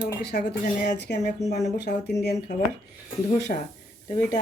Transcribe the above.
সকলকে স্বাগত জানাই। আজকে আমি এখন বানাবো সাউথ ইন্ডিয়ান খাবার ধোসা। তবে এটা